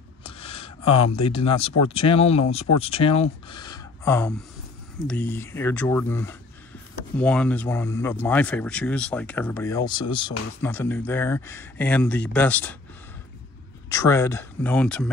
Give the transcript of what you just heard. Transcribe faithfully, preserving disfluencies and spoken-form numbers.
Um, they did not support the channel. No one supports the channel. Um, the Air Jordan one is one of my favorite shoes, like everybody else's, so it's nothing new there. And the best tread known to